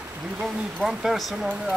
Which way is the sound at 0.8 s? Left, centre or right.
Centre.